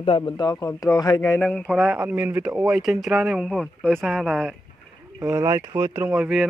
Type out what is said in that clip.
តែបន្តគ្រប់គ្រងហើយថ្ងៃហ្នឹងផងដែរអត់មានវីដេអូអីចេញច្រើនទេបងប្អូនដោយសារតែឡាយធ្វើទ្រុងឲ្យវា។